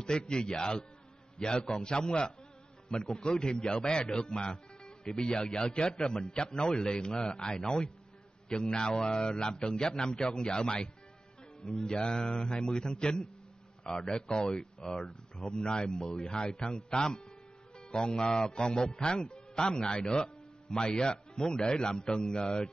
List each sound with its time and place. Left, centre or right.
0.2 s a man's voice: centre